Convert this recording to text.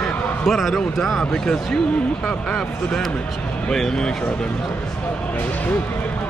But I don't die because you have half the damage. Wait, let me make sure I damage. That is true.